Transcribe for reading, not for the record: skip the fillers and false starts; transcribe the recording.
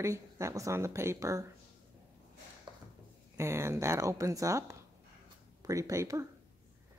That was on the paper. And that opens up. Pretty paper.